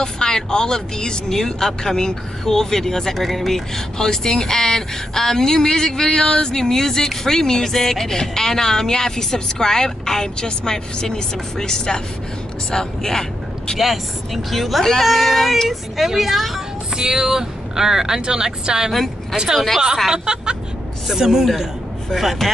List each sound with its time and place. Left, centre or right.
0.0 s speech: centre
13.7 s speech: centre